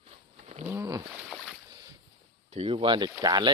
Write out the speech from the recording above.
ถือว่าได้การเลย